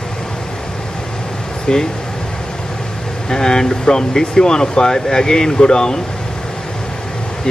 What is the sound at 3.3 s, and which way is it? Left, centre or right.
Speech, left.